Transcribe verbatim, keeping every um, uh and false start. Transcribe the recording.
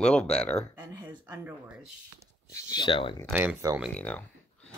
Little better. And his underwear is sh- showing. I am filming, you know.